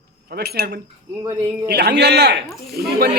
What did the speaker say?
ಪ್ರದಕ್ಷಿಣೆ ಆಗಿ ಬನ್ನಿ. ಇಲ್ಲ, ಹಂಗಲ್ಲ, ಹಿಂಗ್ ಬನ್ನಿ.